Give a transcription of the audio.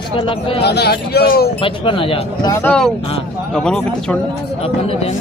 लग गए 55,000। हाँ। अपन को कितने छोड़ना? अपन ने देना।